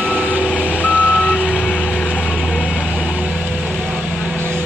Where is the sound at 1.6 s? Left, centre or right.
Left.